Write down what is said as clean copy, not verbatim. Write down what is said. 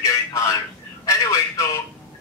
Scary times. Anyway, so.